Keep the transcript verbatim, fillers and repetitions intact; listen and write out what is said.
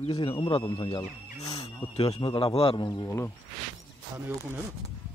किसी ने उम्र तुम संजाल। त्यो में कड़ा पदार में बोलो। खाने यो कुन हो।